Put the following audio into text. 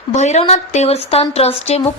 भैरवनाथ देवस्थान ट्रस्टचे मुख्य.